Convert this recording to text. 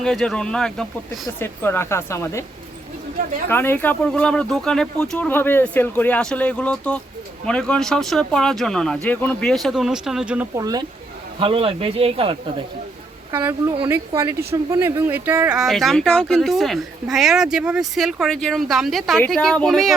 যে রন্না একদম প্রত্যেকটা সেট করে রাখা আছে আমাদের, কারণ এই কাপড়গুলো আমরা দোকানে প্রচুরভাবে সেল করি। আসলে এগুলো তো মনে করেন সবসময় পরার জন্য না, যে কোনো বিয়ের সাথে অনুষ্ঠানের জন্য পরলেন ভালো লাগবে। এই যে এই কালারটা দেখেন, কালারগুলো অনেক কোয়ালিটি সম্পন্ন এবং এটার এই যে এই কালারটা দামটাও কিন্তু দেখছেন? ভাইয়ারা যেভাবে সেল করে যেরকম দাম দেয় তার থেকে এটা মনে কমে।